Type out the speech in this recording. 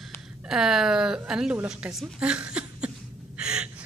أنا الأولى في القسم.